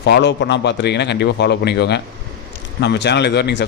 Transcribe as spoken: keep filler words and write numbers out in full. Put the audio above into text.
Follow பண்ணால் பார்த்துருக்கீங்கன்னா கண்டிப்பாக follow பண்ணிக்கோங்க. நம்ம சேனல் இதுவரை நீங்கள்.